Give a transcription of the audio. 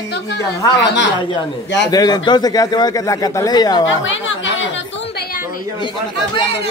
Y Java, tía Yane. Desde entonces quedaste igual que la Cataleya, va. Está bueno que lo tumbe, Yane. Está bueno.